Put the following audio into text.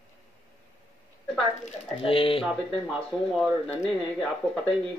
बात नहीं करना चाहती। ये आप इतने मासूम और नन्हे हैं कि आपको पता ही नहीं।